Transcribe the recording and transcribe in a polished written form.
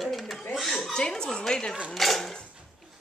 Jaden's was way different than mine.